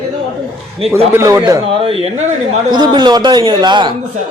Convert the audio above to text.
நீ புது பில்லு ஓட்டு. என்னடா நீ மாடு? புது பில்லு ஒட்ட வைங்க இதில்.